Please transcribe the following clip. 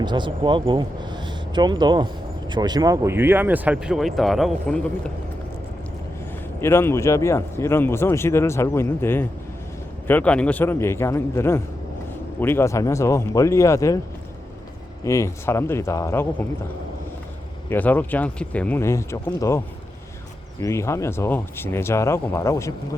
심사숙고하고 좀 더 조심하고 유의하며 살 필요가 있다라고 보는 겁니다. 이런 무자비한, 이런 무서운 시대를 살고 있는데 별거 아닌 것처럼 얘기하는 이들은 우리가 살면서 멀리해야 될 이 사람들이다라고 봅니다. 예사롭지 않기 때문에 조금 더 유의하면서 지내자라고 말하고 싶은 거죠.